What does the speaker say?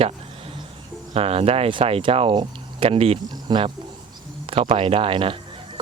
จะ ได้ใส่เจ้ากันดีดนะครับ เข้าไปได้นะ